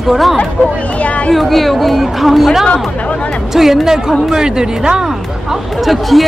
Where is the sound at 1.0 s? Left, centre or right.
Left.